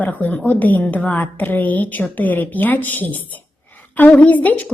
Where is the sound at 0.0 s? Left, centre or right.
Left.